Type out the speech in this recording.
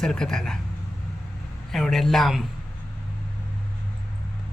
सरकत आला एवढ्या लांब.